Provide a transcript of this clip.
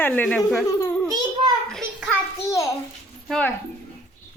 चाललंय नेमकं? ती भाकरी खातीये. होय.